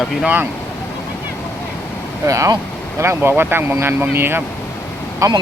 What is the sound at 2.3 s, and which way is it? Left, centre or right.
Speech, right.